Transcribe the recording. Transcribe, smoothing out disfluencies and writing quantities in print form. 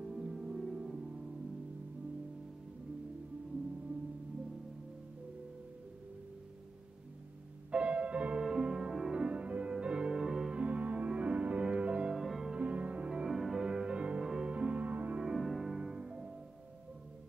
(no speech)